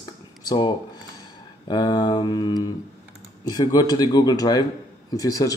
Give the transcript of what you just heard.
So if you go to the Google Drive, if you search